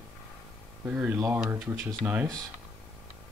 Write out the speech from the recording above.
Very large, which is nice.